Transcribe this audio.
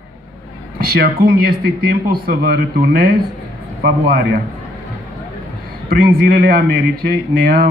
Și acum este timpul să vă returnez favoarea. Prin Zilele Americii ne-am